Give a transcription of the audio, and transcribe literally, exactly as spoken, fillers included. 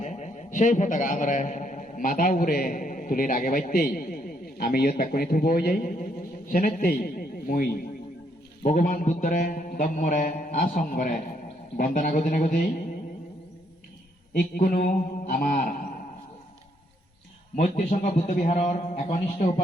সেই পতাকা আনরে মাথা উপরে তুলি রাগে বাইতেই আমি ইয়ত ব্যাকুনি থুব হয়ে যাই। সেনেতেই মুই ভগবান বুদ্ধরে, দম্মরে আসঙ্গরে বন্দনা গজনে গজেই ইকুনো আমার মৈত্রী সংঘ বুদ্ধ বিহাৰৰ একনিষ্ঠ।